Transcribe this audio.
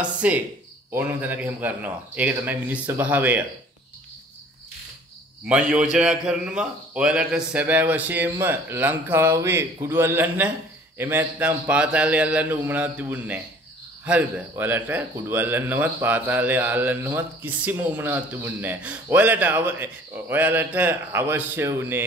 පස්සේ ඕනම තැනක එහෙම කරනවා. ඒක තමයි මිනිස් ස්වභාවය. මම යෝජනා කරනවා ඔයාලට සැබෑ වශයෙන්ම ලංකාවේ කුඩු අල්ලන්න එහෙම නැත්නම් පාතාලේ අල්ලන්න උවමනාවක් තිබුණේ නැහැ. හරිද? ඔයාලට කුඩු අල්ලන්නවත් පාතාලේ අල්ලන්නවත් කිසිම උවමනාවක් තිබුණේ නැහැ. ඔයාලට අවශ්‍ය වුණේ.